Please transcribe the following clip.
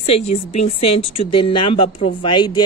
Message is being sent to the number provided.